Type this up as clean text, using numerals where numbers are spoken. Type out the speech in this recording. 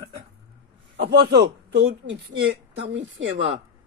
A po co? To nic nie, tam nic nie ma.